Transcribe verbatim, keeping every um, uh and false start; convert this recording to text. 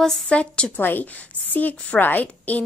Was set to play Siegfried in.